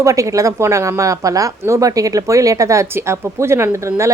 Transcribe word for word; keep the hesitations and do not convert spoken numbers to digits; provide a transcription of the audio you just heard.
ரூபா டிக்கெட்டில் தான் போனாங்க அம்மா அப்பாலாம். நூறுரூபா டிக்கெட்டில் போய் லேட்டாக தான் ஆச்சு. அப்போ பூஜை நடந்துட்டு இருந்தால.